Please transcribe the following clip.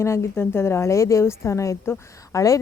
ಏನಾಗಿತ್ತು ಅಂತಂದರೆ ಹಳೇ ದೇವಸ್ಥಾನ ಇತ್ತು. ಹಳೇ.